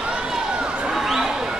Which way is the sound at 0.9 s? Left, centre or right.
Centre.